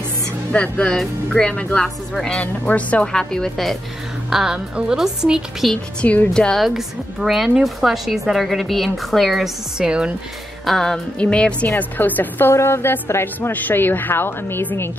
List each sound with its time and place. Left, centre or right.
0.5 s speech: centre
2.4 s speech: left
3.1 s speech: centre
4.3 s a woman's voice: centre
5.9 s speech: left
6.3 s speech: centre
6.6 s a woman's voice: centre
9.8 s speech: centre
10.6 s music: centre
11.1 s speech: centre
11.7 s a woman's voice: left
12.5 s a woman's voice: left
13.5 s a woman's voice: left